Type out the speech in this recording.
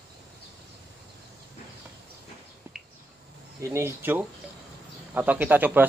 Ini hijau, atau kita coba